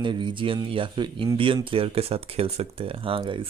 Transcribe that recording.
Reason या फिर Indian player के साथ खेल सकते हैं। हाँ गाइस।